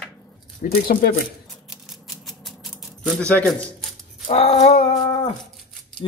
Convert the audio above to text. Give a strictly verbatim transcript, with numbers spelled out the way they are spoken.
We take some pepper. twenty seconds. Ah!